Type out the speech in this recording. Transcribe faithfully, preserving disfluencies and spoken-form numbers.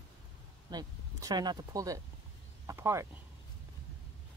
Like, try not to pull it apart.